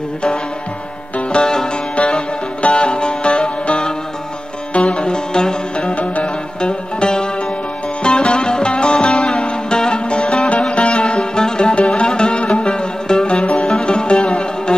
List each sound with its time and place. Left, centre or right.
1.3 s music: centre
5.9 s music: left
6.6 s music: left